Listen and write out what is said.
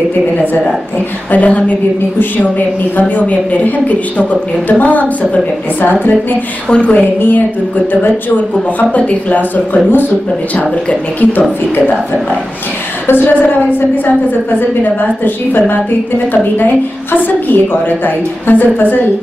लेते हुए नजर आते हैं। अल्लाह हमें भी अपनी खुशियों में, अपनी गमियों में, अपने रहम के रिश्तों को अपने तमाम सफ़र में अपने साथ रखने, उनको अहमियत, उनको तवज्जो, उनको मोहब्बत, इखलास और खलूस उन पर निछावर करने की तौफीक अता फरमाए। रसूलुल्लाह सल्लल्लाहु अलैहि वसल्लम के साथ हज़रत फ़ज़ल बिन अब्बास तशरीफ़ फरमाते, इतने में कबीला ख़सम की एक औरत आई। हज़रत फ़ज़ल।